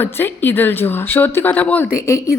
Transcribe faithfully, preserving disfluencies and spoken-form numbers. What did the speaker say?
হচ্ছে ঈদ উল জোহা। সত্যি কথা বলতে এই ঈদ।